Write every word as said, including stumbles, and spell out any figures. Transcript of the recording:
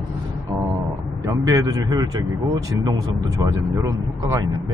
어, 연비에도 좀 효율적이고 진동소음도 좋아지는 이런 효과가 있는데.